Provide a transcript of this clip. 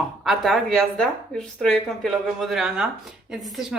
A ta gwiazda już w stroju kąpielowym od rana, więc jesteśmy